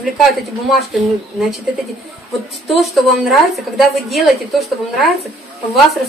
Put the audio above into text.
Развлекают эти бумажки, ну, значит, это вот то, что вам нравится, когда вы делаете то, что вам нравится, у вас